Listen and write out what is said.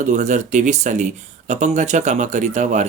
2023 साली अपंगाच्या कामाकरिता.